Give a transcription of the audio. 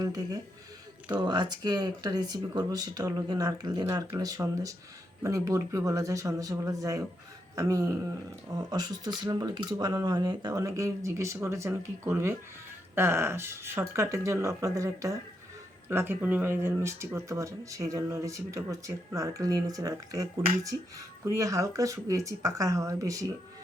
থেকে। তো আজকে একটা রেসিপি করব, সেটা হলো গিয়ে নারকেল দিয়ে নারকেলের সন্দেশ, মানে বরফি বলা যায়, সন্দেশে বলা যায়। যাই হোক, আমি অসুস্থ ছিলাম বলে কিছু বানানো হয়নি। তা অনেকেই জিজ্ঞেস করেছেন কি করবে। তা শর্টকাটের জন্য আপনাদের একটা রাখি পূর্ণিমায় যেন মিষ্টি করতে পারেন, সেই জন্য রেসিপিটা করছি। নারকেল নিয়ে নিয়েছি, নারকেলটাকে কুড়িয়েছি, কুড়িয়ে হালকা শুকিয়েছি, পাখার হাওয়ায় বেশি।